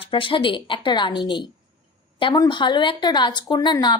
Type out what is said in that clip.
রাজপ্রাসাদে একটা রানী নেই। তেমন ভালো একটা রাজকন্যা না।